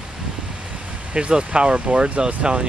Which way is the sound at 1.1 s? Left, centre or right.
Right.